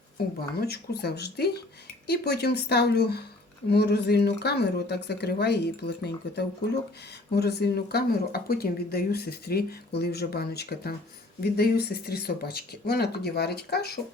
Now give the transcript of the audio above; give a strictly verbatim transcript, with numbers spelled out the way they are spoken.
У баночку завжди. І потім ставлю в морозильну камеру, так закриваю її плотненько та в кульок, морозильну камеру, а потім віддаю сестрі, коли вже баночка там, віддаю сестрі собачки. Вона тоді варить кашу.